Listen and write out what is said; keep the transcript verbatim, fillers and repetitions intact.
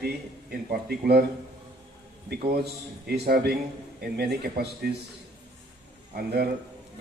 In particular, because he is serving in many capacities under.